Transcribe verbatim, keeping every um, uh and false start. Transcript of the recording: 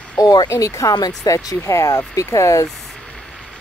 or any comments that you have, because